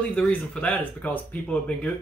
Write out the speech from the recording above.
Believe the reason for that is because people have been